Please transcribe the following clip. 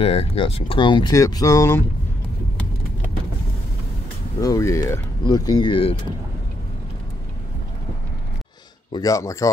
There, got some chrome tips on them. Oh yeah, looking good. We got my car.